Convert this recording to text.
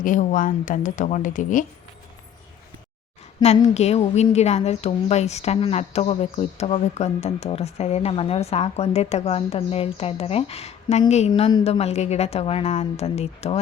ಹೂವು ಅಂತಂದು ತೊಗೊಂಡಿದ್ದೀವಿ. ನನಗೆ ಹೂವಿನ ಗಿಡ ಅಂದರೆ ತುಂಬ ಇಷ್ಟ. ನಾನು ಅದು ತೊಗೋಬೇಕು, ಇದು ತೊಗೋಬೇಕು ಅಂತಂದು ತೋರಿಸ್ತಾ ಇದ್ದೆ. ನಮ್ಮ ಮನೆಯವ್ರು ಸಾಕು ಒಂದೇ ತಗೋ ಅಂತಂದು ಹೇಳ್ತಾ ಇದ್ದಾರೆ. ನನಗೆ ಇನ್ನೊಂದು ಮಲ್ಲಿಗೆ ಗಿಡ ತೊಗೋಣ ಅಂತಂದಿತ್ತು.